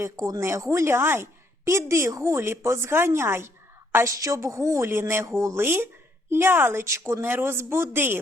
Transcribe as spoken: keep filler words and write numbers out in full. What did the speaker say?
Не гуляй, піди гулі позганяй, а щоб гулі не гули, лялечку не розбуди.